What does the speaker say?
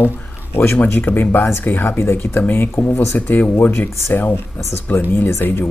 Hoje uma dica bem básica e rápida aqui também é como você ter Word, Excel, essas planilhas aí de